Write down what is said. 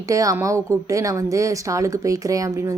அம்மாவை கூப்பிட்டு நான் வந்து ஸ்டாலுக்கு போய்க்கிறேன் அப்படின்னு.